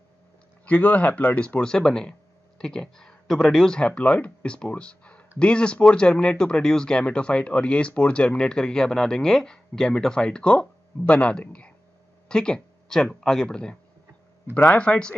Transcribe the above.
क्योंकि वो haploid spore से बने हैं, ठीक है, to produce haploid spores. These spore germinate to produce gametophyte, और ये स्पोर जर्मिनेट करके क्या बना देंगे, गैमेटोफाइट को बना देंगे, ठीक है। चलो आगे बढ़ते हैं। ब्रायोफाइट्स।